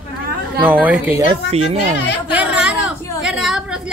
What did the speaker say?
No, es que ya es fina. Qué raro, pero si